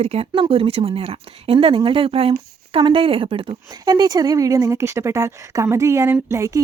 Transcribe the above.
നമുക്ക് ഒരുമിച്ച് മുന്നേറാം. എന്താ നിങ്ങളുടെ അഭിപ്രായം? കമൻറ്റായി രേഖപ്പെടുത്തൂ. എന്റെ ഈ ചെറിയ വീഡിയോ നിങ്ങൾക്ക് ഇഷ്ടപ്പെട്ടാൽ കമൻറ്റ് ചെയ്യാനും ലൈക്ക്.